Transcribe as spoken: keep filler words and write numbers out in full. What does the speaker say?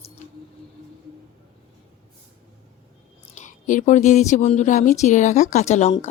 এরপর দিয়ে দিচ্ছি বন্ধুরা আমি চিড়ে রাখা কাঁচা লঙ্কা।